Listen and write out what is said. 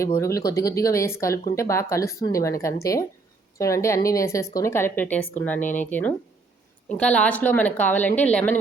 బొరుగులు కొద్ది కొద్దిగా వేసి కలుపుకుంటే బాగా కలుస్తుంది మనకి అంతే. చూడండి, అన్నీ వేసేసుకొని కలిపి పెట్టేసుకున్నాను నేనైతేను. ఇంకా లాస్ట్లో మనకు కావాలంటే లెమన్.